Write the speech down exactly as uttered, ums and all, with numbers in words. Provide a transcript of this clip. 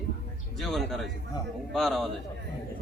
जेवण करायचे. मग बारा वाजायचे.